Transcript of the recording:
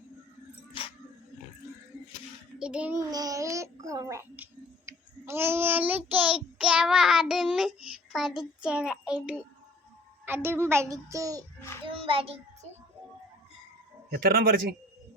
ഇത് ഞങ്ങൾ കേൾക്കാവാതെന്ന് പഠിച്ചത്. ഇത് അതും പഠിച്ച് ഇതും പഠിച്ച്. എത്ര എണ്ണം പറിച്ച്?